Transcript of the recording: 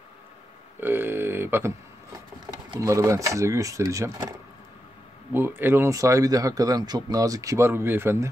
Bakın bunları ben size göstereceğim. Bu Elo'nun sahibi de hakikaten çok nazik, kibar bir beyefendi.